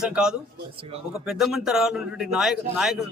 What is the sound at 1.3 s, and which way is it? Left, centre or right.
Speech, centre.